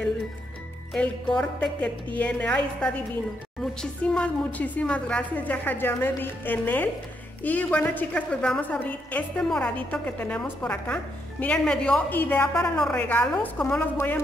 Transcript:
El corte que tiene. Ay, está divino. Muchísimas, muchísimas gracias, Yaja. Ya me vi en él. Y bueno, chicas, pues vamos a abrir este moradito que tenemos por acá. Miren, me dio idea para los regalos, cómo los voy a